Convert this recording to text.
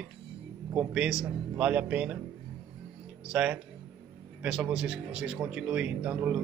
Compensa, vale a pena, certo? Peço a vocês que vocês continuem dando